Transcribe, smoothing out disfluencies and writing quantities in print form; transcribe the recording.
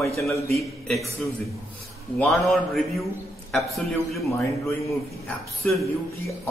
My channel Deep Exclusive. One word review, absolutely mind-blowing movie, absolutely.